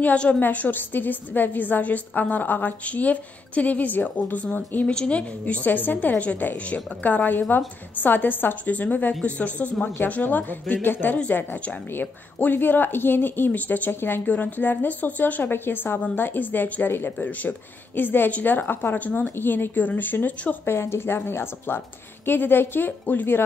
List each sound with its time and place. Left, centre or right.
0.0 s a woman's voice: centre
20.6 s a woman's voice: left